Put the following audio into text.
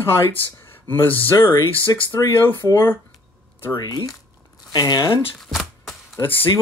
Heights, Missouri, 63043. And let's see